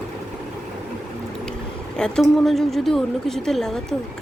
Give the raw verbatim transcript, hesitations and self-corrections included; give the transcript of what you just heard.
এত মনোযোগ যদি অন্য কিছুতে লাগাতো।